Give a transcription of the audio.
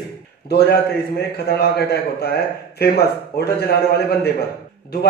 2023 में एक खतरनाक अटैक होता है फेमस होटल चलाने वाले बंदे पर। दुबई।